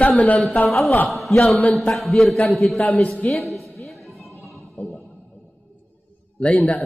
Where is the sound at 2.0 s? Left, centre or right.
Centre.